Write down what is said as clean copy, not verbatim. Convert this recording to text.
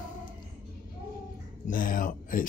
Now, it